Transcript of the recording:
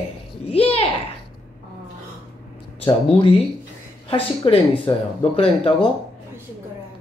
예! 자, 물이 80g 있어요. 몇 g 있다고? 80g.